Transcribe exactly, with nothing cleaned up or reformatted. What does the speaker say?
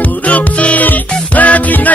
Rupsi.